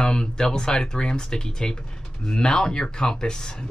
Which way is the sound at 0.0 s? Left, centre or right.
Centre.